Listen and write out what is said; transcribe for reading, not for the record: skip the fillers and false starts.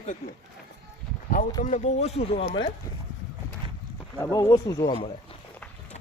આવું તમને બહુ ઓછું જોવા મળે, આ બહુ ઓછું જોવા મળે.